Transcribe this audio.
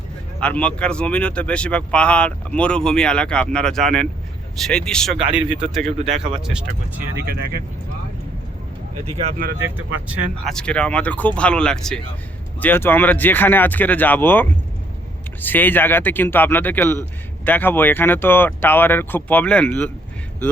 আর মক্কার জমিনও তো বেশিরভাগ পাহাড়, মরুভূমি এলাকা, আপনারা জানেন। সেই দৃশ্য গাড়ির ভিতর থেকে একটু দেখাবার চেষ্টা করছি। এদিকে দেখেন, এদিকে আপনারা দেখতে পাচ্ছেন। আজকের আমাদের খুব ভালো লাগছে, যেহেতু আমরা যেখানে আজকের যাব সেই জায়গাতে কিন্তু আপনাদেরকে দেখাবো। এখানে তো টাওয়ারের খুব প্রবলেম।